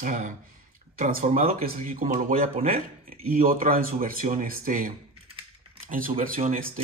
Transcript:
transformado, que es aquí como lo voy a poner, y otra en su versión